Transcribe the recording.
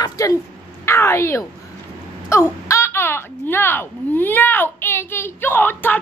Captain out of you. Oh, no, no, Angie, you don't touch.